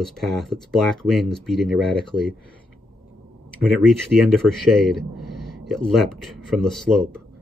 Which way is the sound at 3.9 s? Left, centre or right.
Centre.